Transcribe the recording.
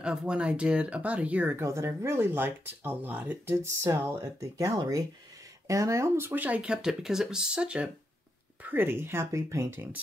Of one I did about a year ago that I really liked a lot. It did sell at the gallery, and I almost wish I had kept it because it was such a pretty, happy painting.